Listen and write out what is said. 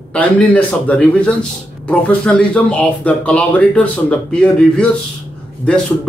Timeliness of the revisions, professionalism of the collaborators and the peer reviewers, they should be